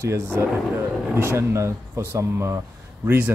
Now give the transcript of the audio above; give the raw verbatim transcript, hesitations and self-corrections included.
Year's uh, edition uh, for some uh, reason.